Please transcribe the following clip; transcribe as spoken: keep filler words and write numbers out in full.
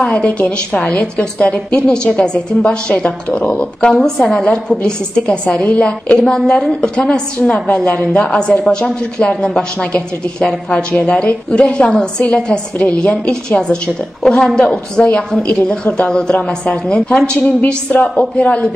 Sahədə geniş fəaliyyət göstərib, bir neçə qəzetin baş redaktoru olub. Qanlı Sənələr publisistik əsəri ilə ermənilərin ötən əsrin əvvəllərində Azərbaycan türklərinin başına gətirdikləri faciələri ürək yanğısı ilə təsvir eləyən ilk yazıçıdır. O həm də otuza yaxın irili-xırdalı dram əsərinin, həmçinin bir sıra opera.